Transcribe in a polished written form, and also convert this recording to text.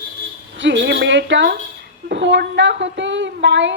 যে মেয়েটা ভোর না হতেই মায়ের।